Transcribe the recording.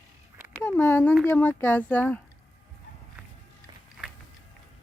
Come on, andiamo a casa.